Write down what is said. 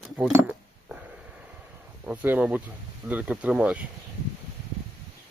Потім оце, мабуть, ліркотримач.